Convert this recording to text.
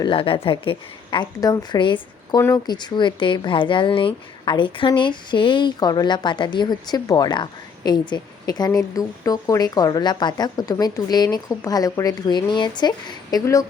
লাগা থাকে, একদম ফ্রেশ, কোনো কিছু এতে ভেজাল নেই। আর এখানে সেই করলা পাতা দিয়ে হচ্ছে বড়া। এই যে এখানে দুটো করে করলা পাতা প্রথমে তুলে এনে খুব ভালো করে ধুয়ে নিয়েছে। এগুলো।